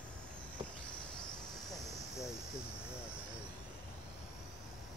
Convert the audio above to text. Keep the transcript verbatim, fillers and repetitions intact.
It's very thin there, eh?